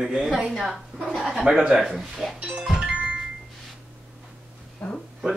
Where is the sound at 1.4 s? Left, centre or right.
Centre.